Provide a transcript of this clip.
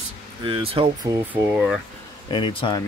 Is helpful for any time